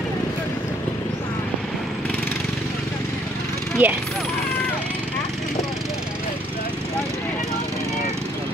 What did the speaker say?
Yes.